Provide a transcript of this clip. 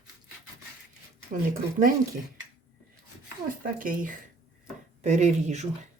Вони крупненькі. Ось так я їх переріжу.